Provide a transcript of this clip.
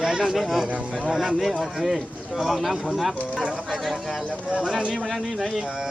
ยายนั่งนี่เอานั่งนี่โอเคระวังน้ำขวดน้ำ มานั่งนี้มานั่งนี่ไหนอีก